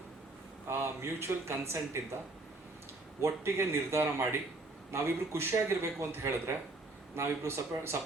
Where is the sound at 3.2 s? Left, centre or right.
Right.